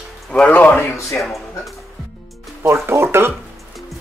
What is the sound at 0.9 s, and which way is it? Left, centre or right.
Speech, left.